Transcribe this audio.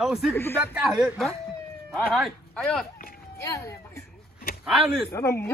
É o circo do Beto Carrero, né? Vai, vai. Aí, ó. Vai, Ulisses.